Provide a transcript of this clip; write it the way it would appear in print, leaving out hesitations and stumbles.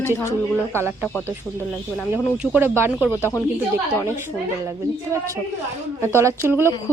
চুলগুলোর কালারটা কত সুন্দর লাগছে, মানে আমি যখন উঁচু করে বান করবো তখন কিন্তু দেখতে অনেক সুন্দর লাগবে, দেখতে পাচ্ছ? আর তলার চুলগুলো।